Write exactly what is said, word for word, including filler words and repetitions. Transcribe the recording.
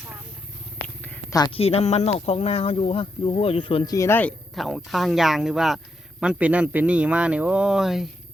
ถ้าขี่น้ำมันนอกของนาเขาอยู่ฮะอยู่หัวอยู่สวนชี้ได้ถ้าออกทางยางหรือว่า มันเป็นนั่นเป็นนี่มาเนี่ยโอ้ย